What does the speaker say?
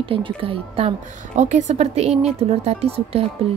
dan juga hitam. Oke, seperti ini dulur, tadi sudah beli.